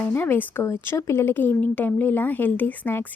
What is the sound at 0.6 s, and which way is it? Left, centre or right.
A woman's voice, left.